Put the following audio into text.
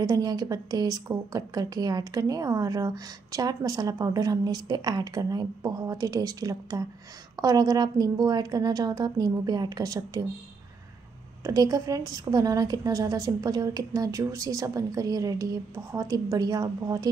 धनिया के पत्ते इसको कट करके ऐड करने हैं और चाट मसाला पाउडर हमने इस पर ऐड करना है, बहुत ही टेस्टी लगता है। और अगर आप नींबू ऐड करना चाहो तो आप नींबू भी ऐड कर सकते हो। तो देखा फ्रेंड्स, इसको बनाना कितना ज़्यादा सिंपल है और कितना जूसी सा बनकर ये रेडी है। बहुत ही बढ़िया और बहुत ही।